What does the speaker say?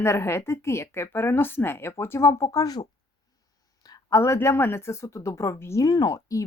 Енергетики, яке переносне. Я потім вам покажу. Але для мене це суто добровільно і.